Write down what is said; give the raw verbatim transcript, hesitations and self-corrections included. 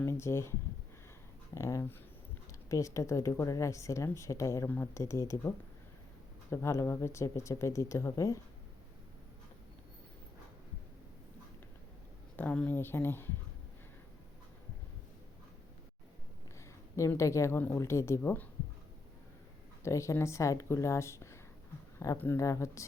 আমি যে পেস্টটা তৈরি করে রাখছিলাম সেটা এর মধ্যে দিয়ে দিব। তো ভালোভাবে চেপে চেপে দিতে হবে। তো আমি এখানে ডিমটাকে এখন উল্টে দিব। তো এখানে সাইডগুলো আস আপনারা হচ্ছে।